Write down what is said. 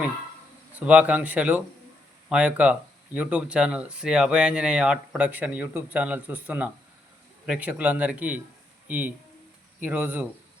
శుభాకాంక్షలు. మా యొక్క YouTube channel Shri Abhayanjaneya art production YouTube channel చూస్తున్న ప్రేక్షకులందరికీ ఈరోజు.